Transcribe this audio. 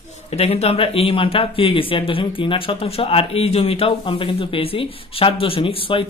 এটা কিন্তু আমরা এই মানটা পেয়ে গেছি 1.38%। আর এই জমিটাও আমরা কিন্তু পেয়েছি 7.6।